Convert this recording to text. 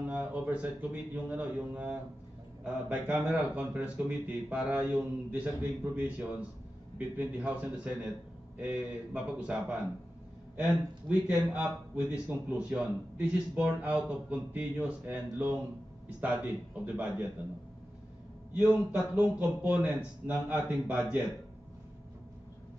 Oversight committee, yung bicameral conference committee para yung disagreeing provisions between the House and the Senate eh mapag-usapan. And we came up with this conclusion. This is born out of continuous and long study of the budget. Ano? Yung tatlong components ng ating budget.